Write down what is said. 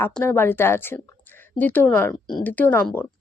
আপনার বাড়িতে আছেন। দ্বিতীয় নম্বর।